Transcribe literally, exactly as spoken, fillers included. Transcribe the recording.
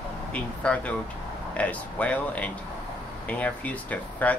Being feathered as well, and may have used a feather.